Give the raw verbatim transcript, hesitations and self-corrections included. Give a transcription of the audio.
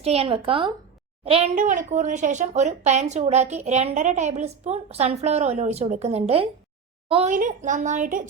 ചെയ്യാൻ വെക്കാം. രണ്ട് മണിക്കൂറിന് ശേഷം ഒരു പാൻ ചൂടാക്കി രണ്ടര table spoon sunflower oil ഒഴിച്ചു കൊടുക്കുന്നുണ്ട്. ഓയിൽ നന്നായിട്ട്.